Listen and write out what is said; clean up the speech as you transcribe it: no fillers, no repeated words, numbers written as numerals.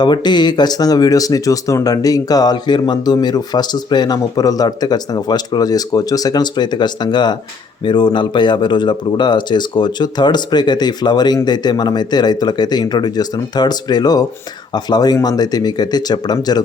కాబట్టి ఖచ్చితంగా వీడియోస్ని చూస్తూ ఉండండి. ఇంకా ఆల్ క్లియర్ మందు మీరు ఫస్ట్ స్ప్రే అయినా 30 రోజులు దాటితే ఖచ్చితంగా ఫస్ట్ స్ప్రేలో చేసుకోవచ్చు. సెకండ్ స్ప్రే అయితే ఖచ్చితంగా మీరు 40-50 రోజులప్పుడు కూడా చేసుకోవచ్చు. థర్డ్ స్ప్రేకి అయితే ఈ ఫ్లవరింగ్ అయితే మనమైతే రైతులకైతే ఇంట్రొడ్యూస్ చేస్తున్నాం. థర్డ్ స్ప్రేలో ఆ ఫ్లవరింగ్ మందు అయితే మీకైతే చెప్పడం జరుగుతుంది.